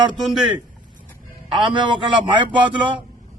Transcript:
ఆడుతుంది. ఆమె ఒకళ్ళ మహబూబాబాద్ లో,